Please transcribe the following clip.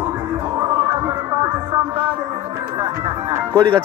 Koli ka.